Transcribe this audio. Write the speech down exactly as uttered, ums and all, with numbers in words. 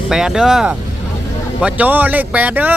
แปดเด้อ พ่อโจเลขแปดเด้อ.